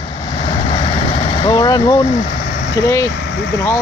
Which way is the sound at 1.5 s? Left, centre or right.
Centre.